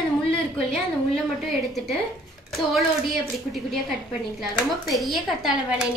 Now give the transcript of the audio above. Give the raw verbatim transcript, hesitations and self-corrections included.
அந்த முள் இருக்கும் இல்லையா, அந்த முள்ளை மட்டும் எடுத்துட்டு தோலோடி அப்படி குட்டி குட்டியாக கட் பண்ணிக்கலாம். ரொம்ப பெரிய கத்தாழை வேணாம்.